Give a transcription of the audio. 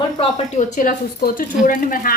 Property వచ్చేలా చూసుకోవచ్చు. చూడండి, మన.